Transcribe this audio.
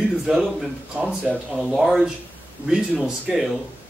Redevelopment concept on a large regional scale.